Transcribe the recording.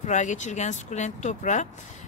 Toprağı, geçirgen sukulent toprağı.